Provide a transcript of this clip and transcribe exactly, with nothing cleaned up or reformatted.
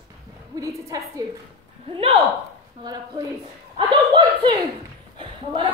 We need to test you. No! Milena, please. I don't want to! Milena,